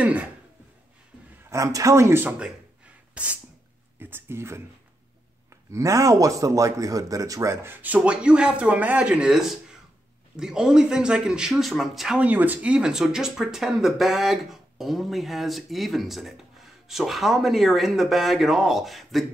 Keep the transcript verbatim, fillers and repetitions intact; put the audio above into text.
And I'm telling you something. Psst, it's even. Now what's the likelihood that it's red? So what you have to imagine is the only things I can choose from, I'm telling you it's even. So just pretend the bag only has evens in it. So how many are in the bag at all? The